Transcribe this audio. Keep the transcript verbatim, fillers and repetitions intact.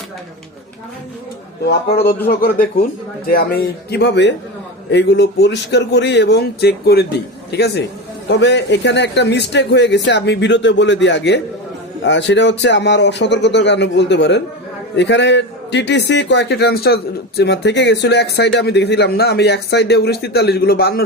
তো আপনারা ধৈর্য সহকারে দেখুন যে আমি কিভাবে এইগুলো পরিষ্কার করি এবং চেক করে দিই, ঠিক আছে? তবে এখানে একটা মিস্টেক হয়ে গেছে, আমি ভিডিওতে বলে দিই আগে। আহ, সেটা হচ্ছে আমার অসতর্কতার কারণে বলতে পারেন। এখানে টিটিসি কয়েকটি ট্রানজিস্টর থেকে গেছিলো এক সাইডে, আমি দেখেছিলাম না। আমি এক সাইডে উনিশ তেতাল্লিশ গুলো বান্ন।